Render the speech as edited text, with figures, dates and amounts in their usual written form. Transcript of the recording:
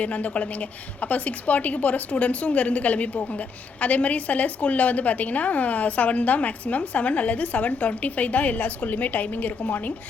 அந்த குழந்தைங்க. அப்போ 6:40க்கு போகிற ஸ்டூடெண்ட்ஸும் இங்கேருந்து கிளம்பி போகுங்க. அதே மாதிரி சில ஸ்கூலில் வந்து பார்த்திங்கன்னா 7 தான் மேக்ஸிமம், 7 அல்லது 7:25 தான் எல்லா ஸ்கூல்லையுமே டைமிங் இருக்கும் மார்னிங்.